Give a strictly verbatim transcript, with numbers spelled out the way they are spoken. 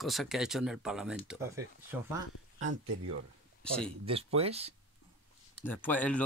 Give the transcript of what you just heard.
Cosas que ha hecho en el Parlamento. Sofá anterior. Sí. Después. Después el.